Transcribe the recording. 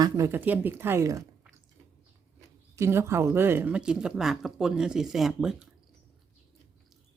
มักโดยกระเทียมพริกไทยเหรอ กินกับข้าวเลยมากินกับลาบกับป่นจั่งซี้แซ่บเบิด